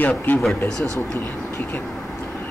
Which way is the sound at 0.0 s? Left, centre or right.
Left.